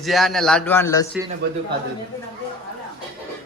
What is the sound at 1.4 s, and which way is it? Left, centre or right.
Speech, right.